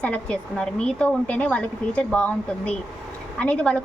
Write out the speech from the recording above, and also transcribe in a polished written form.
Select చేసుకున్నారు. మీతో ఉంటేనే వాళ్ళకి ఫ్యూచర్ బాగుంటుంది అనేది వాళ్ళకు.